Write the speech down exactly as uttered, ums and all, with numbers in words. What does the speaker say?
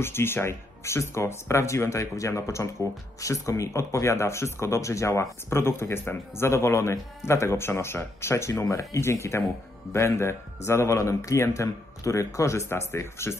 Dzisiaj. Wszystko sprawdziłem, tak jak powiedziałem na początku, wszystko mi odpowiada, wszystko dobrze działa. Z produktów jestem zadowolony, dlatego przenoszę trzeci numer i dzięki temu będę zadowolonym klientem, który korzysta z tych wszystkich.